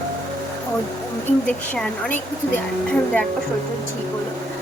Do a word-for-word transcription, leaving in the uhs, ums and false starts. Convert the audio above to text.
Injection অনেক কিছু দেওয়ার দেওয়ার পর শরীর টরীর ঠিক হলো।